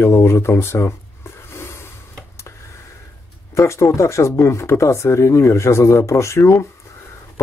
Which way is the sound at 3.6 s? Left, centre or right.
Left.